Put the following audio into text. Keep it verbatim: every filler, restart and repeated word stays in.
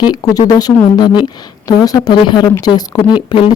కుజదోషం ఉందని దోష పరిహారం చేసుకుని పెళ్లి.